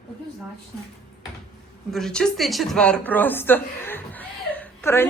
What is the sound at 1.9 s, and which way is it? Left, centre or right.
Speech, centre.